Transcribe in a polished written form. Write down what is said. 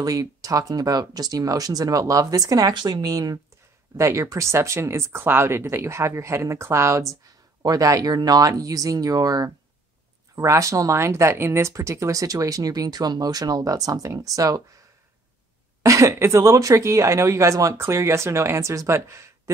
Talking about just emotions and about love. This can actually mean that your perception is clouded, that you have your head in the clouds, or that you're not using your rational mind, that in this particular situation, you're being too emotional about something. So it's a little tricky. I know you guys want clear yes or no answers, but